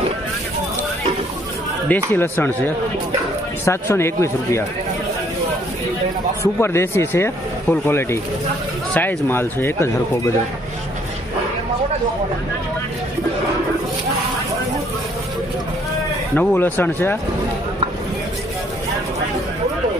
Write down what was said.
દેશી લસણ છે, 721 રૂપિયા. સુપર દેશી છે, ફૂલ ક્વોલિટી, સાઇઝ માલ છે, એક જ હરખો બધો. નવું લસણ છે.